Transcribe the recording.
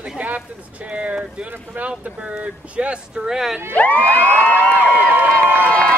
The captain's chair, doing it from Altabird, Jess Durrett.